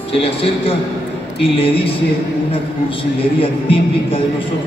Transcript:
Se le acerca y le dice una cursilería típica de nosotros.